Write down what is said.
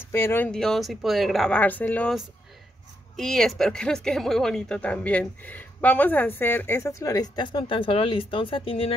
Espero en Dios y poder grabárselos. Y espero que nos quede muy bonito también. Vamos a hacer esas florecitas con tan solo listón satín de una